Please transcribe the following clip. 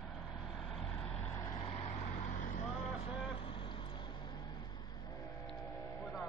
Ah, chef.